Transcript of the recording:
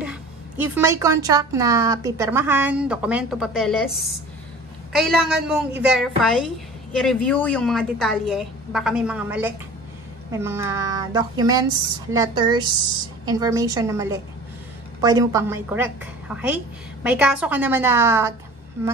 If may contract na pipirmahan, dokumento, papeles, kailangan mong i-verify, i-review yung mga detalye. Baka may mga mali. May mga documents, letters, information na mali. Pwede mo pang mai-correct. Okay? May kaso ka naman na